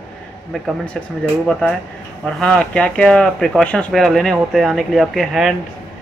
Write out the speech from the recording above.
हमें comment section में ज़रूर बताएं। और हाँ, क्या क्या प्रिकॉशंस वगैरह लेने होते हैं आने के लिए, आपके हैंड।